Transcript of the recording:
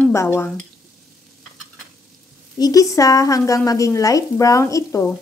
Bawang. Igisa hanggang maging light brown ito.